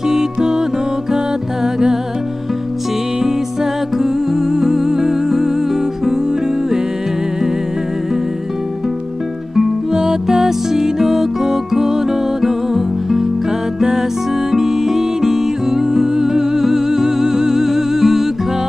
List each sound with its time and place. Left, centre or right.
0.1 s music: right
4.0 s music: centre
10.4 s music: centre
14.5 s music: centre